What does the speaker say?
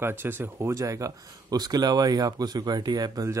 अच्छे से हो जाएगा। उसके अलावा ये आपको सिक्योरिटी ऐप मिल